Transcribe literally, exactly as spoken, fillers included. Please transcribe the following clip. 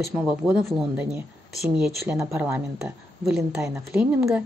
Восьмого года в Лондоне в семье члена парламента Валентайна Флеминга.